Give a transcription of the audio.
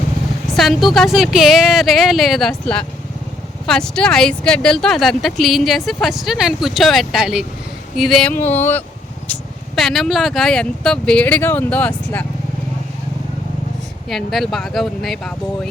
సంతుకు అసలు కేరే లేదు అసలు. ఫస్ట్ ఐస్ గడ్డలతో అదంతా క్లీన్ చేసి ఫస్ట్ నన్ను కూర్చోబెట్టాలి. ఇదేమో పెనంలాగా ఎంత వేడిగా ఉందో అసలు. ఎండలు బాగా ఉన్నాయి బాబోయ్.